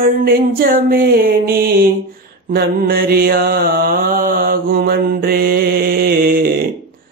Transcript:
நெஞ்சமே நீ நன்னறியாகுமன்றே.